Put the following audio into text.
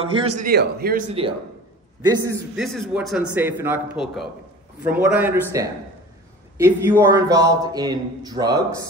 Here's the deal. Here's the deal. This is what's unsafe in Acapulco. From what I understand, if you are involved in drugs,